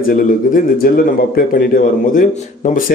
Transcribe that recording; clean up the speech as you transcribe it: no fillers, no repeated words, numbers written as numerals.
ஜெல்லில் இருக்குது. இந்த ஜெல்லை நம்ம அப்ளை பண்ணிகிட்டே வரும்போது நம்ம